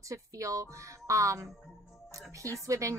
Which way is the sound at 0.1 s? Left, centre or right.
Right.